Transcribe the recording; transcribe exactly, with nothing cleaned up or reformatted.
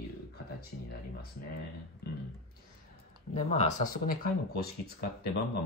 いう形になりますね。うん。で、まあ、早速ね、解の公式使ってバンバン。